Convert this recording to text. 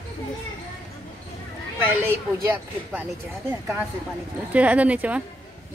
पहले ही पूजा फिर पानी चढ़ाते हैं। कहाँ से पानी चढ़ा दो नीचे।